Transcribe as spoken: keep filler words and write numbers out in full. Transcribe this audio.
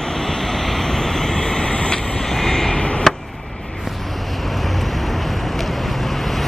(no speech)